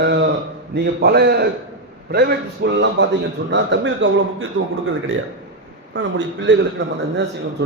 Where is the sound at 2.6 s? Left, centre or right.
Right.